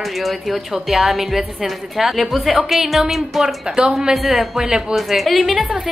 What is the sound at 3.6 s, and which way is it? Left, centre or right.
Speech, centre.